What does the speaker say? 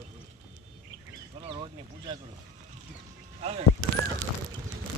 ચલો, રોડની પૂજા કરો.